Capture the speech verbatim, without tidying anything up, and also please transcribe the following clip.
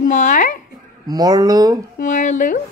Mar? Morlu. Marlu?